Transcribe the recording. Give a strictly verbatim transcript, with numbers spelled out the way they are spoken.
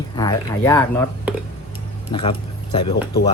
หาหายากน็อต นะครับ ใส่ไป หก ตัว